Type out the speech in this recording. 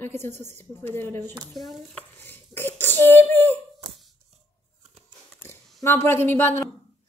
Anche se non so se si può vedere, devo censurarlo. Che cibi! Ma pure che mi bannano.